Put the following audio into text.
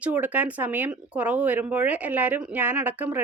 കൊടുക്കാൻ സമയം കുറവ് വരുമ്പോൾ എല്ലാവരും ഞാനടക്കം.